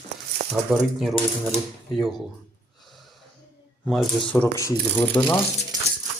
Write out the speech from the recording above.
Габаритні розміри його. Майже 46 глибина.